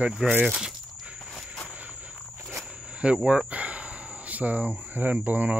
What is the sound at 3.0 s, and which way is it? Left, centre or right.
Speech, centre.